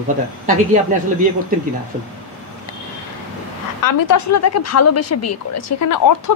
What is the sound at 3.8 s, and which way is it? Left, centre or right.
Speech, left.